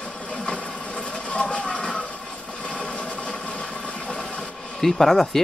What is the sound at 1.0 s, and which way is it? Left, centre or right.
Vehicle, left.